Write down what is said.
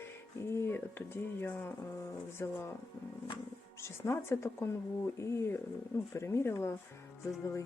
І тоді я взяла 16 канву і, ну, переміряла заздалегідь.